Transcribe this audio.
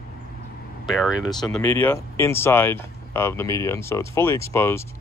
Bury this in the media, inside of the median, so it's fully exposed.